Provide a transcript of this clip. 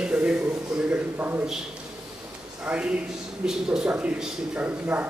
Što je rekao kolega Županović, a i mislim to svaki slikar zna.